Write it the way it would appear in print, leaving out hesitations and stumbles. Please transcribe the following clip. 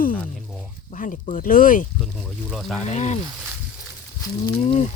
นั่นเห็นบ่ บ้านได้เปิดเลย เพิ่นหัวอยู่รอสาได้นี่ อืม